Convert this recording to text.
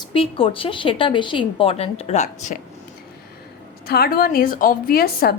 Speak করছে সেটা বেশি ইম্পর্ট্যান্ট রাখছে। Third one is obvious.